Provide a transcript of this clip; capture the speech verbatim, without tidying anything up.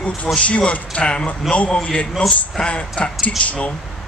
Utworzyła tam nową jednostkę taktyczną.